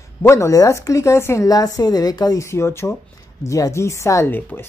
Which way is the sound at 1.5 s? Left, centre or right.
Left.